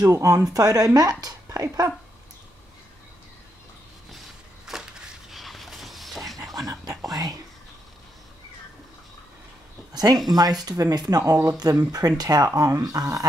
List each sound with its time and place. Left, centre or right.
0.0 s a woman's voice: right
4.6 s a sound: centre
6.5 s whispering: right
9.9 s speech: right